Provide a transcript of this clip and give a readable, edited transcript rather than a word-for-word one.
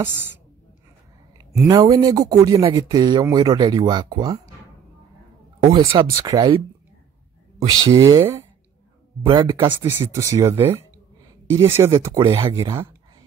Nawe nĩ ngũkũria na gĩtĩo mwĩroreri wakwa, ũhe subscribe, ũshare broadcast citũ ciothe iria ciothe tũkũrehagĩra.